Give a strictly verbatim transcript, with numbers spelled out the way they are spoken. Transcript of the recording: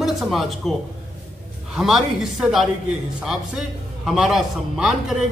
समाज को हमारी हिस्सेदारी के हिसाब से हमारा सम्मान करेगी।